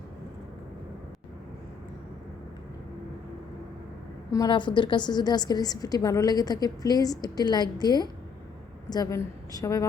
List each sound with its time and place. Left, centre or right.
4.3 s a woman's voice: centre